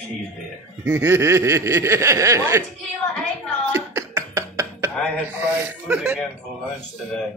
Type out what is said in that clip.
She did. One tequila eggnog. I had fried food again for lunch today.